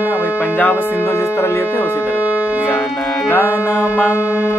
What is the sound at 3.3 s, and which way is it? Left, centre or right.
Music, left.